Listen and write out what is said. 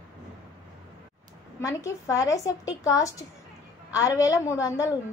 మనకి per SFT cost 6,300 ఉంది.